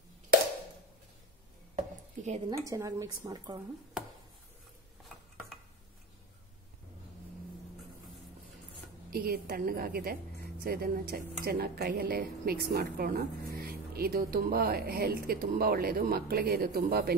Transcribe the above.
ಈಗ ಇದನ್ನು ಚೆನ್ನಾಗಿ ಮಿಕ್ಸ್ ಮಾಡ್ಕೊಳ್ಳೋಣ. ಈಗ ಇದು ತಣ್ಣಗಾಗಿದೆ. ಸೊ ಇದನ್ನು ಚೆನ್ನಾಗಿ ಕೈಯಲ್ಲೇ ಮಿಕ್ಸ್ ಮಾಡ್ಕೊಳ್ಳೋಣ. ಇದು ತುಂಬ ಹೆಲ್ತ್ಗೆ ತುಂಬ ಒಳ್ಳೆಯದು, ಮಕ್ಕಳಿಗೆ ಇದು ತುಂಬ.